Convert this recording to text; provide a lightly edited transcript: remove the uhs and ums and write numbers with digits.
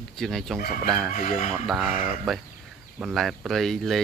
ជាថ្ងៃចុងសប្តាហ៍ហើយយើងមកដើរបេះបន្លែព្រៃលេង។